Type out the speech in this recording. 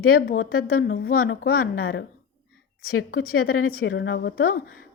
ఇదే భూతద్దం నువ్వు అనుకో అన్నారు. చెక్కు చెదరని చిరునవ్వుతో.